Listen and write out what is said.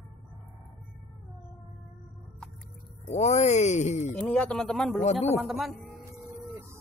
Woi. Ini ya teman-teman, belutnya teman-teman.